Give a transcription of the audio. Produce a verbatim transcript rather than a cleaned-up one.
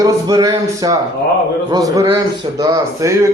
Розберемося. А, ви розберетеся. Розберемося, да, з цією.